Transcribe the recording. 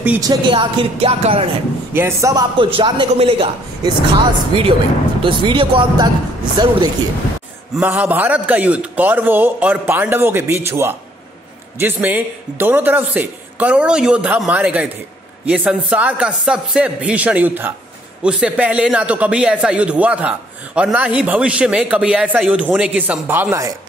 पीछे के आखिर क्या कारण है, यह सब आपको जानने को मिलेगा इस खास वीडियो में। तो इस वीडियो को अंत तक जरूर देखिए। महाभारत का युद्ध कौरवों और पांडवों के बीच हुआ, जिसमें दोनों तरफ से करोड़ों योद्धा मारे गए थे। ये संसार का सबसे भीषण युद्ध था। उससे पहले ना तो कभी ऐसा युद्ध हुआ था और ना ही भविष्य में कभी ऐसा युद्ध होने की संभावना है।